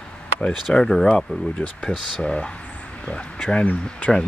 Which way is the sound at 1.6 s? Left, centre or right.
Left.